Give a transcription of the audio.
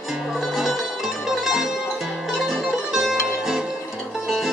(no speech)